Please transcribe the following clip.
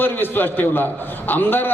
विश्वास ठेवला. आमदार.